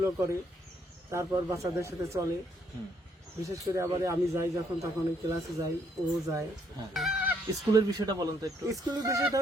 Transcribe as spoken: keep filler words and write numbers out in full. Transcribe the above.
করে, তারপর বাচ্চাদের সাথে চলে। হুম। বিশেষ করে আবার আমি যাই যখন তখন ওই ক্লাসে যাই, ও যায়। হ্যাঁ, স্কুলের বিষয়টা বলেন তো একটু। স্কুলের বিষয়টা।